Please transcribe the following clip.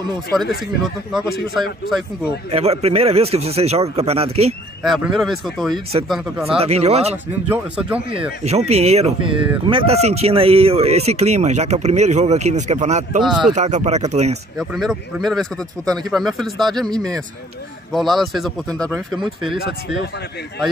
Nos 45 minutos nós conseguimos sair com gol. É a primeira vez que você joga o campeonato aqui? É a primeira vez que eu estou aí disputando o campeonato. Você tá vindo de onde? Eu sou de João Pinheiro. João Pinheiro. João Pinheiro. Como é que tá sentindo aí esse clima, já que é o primeiro jogo aqui nesse campeonato tão disputado com a Paracatuense? É a primeira vez que eu estou disputando aqui, para mim a felicidade é imensa. O Lalas fez a oportunidade para mim, fiquei muito feliz, satisfeito. Aí